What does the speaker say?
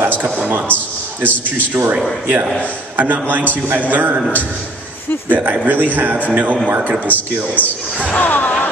Last couple of months. This is a true story. Yeah, I'm not lying to you. I learned that I really have no marketable skills.